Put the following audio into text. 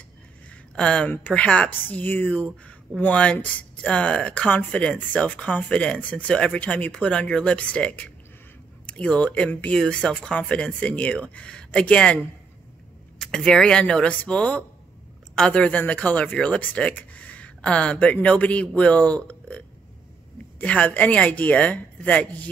Perhaps you want confidence, self-confidence. And so every time you put on your lipstick, you'll imbue self-confidence in you. Again, very unnoticeable other than the color of your lipstick, but nobody will have any idea that